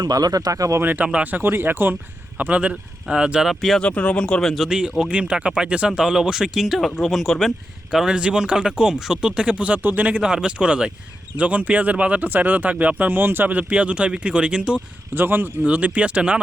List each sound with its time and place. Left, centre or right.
0.0 s speech: right
0.8 s speech: right
3.5 s speech: centre
3.8 s speech: centre
4.5 s speech: centre
7.9 s speech: centre
15.1 s speech: right